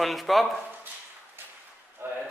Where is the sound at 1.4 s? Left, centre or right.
Right.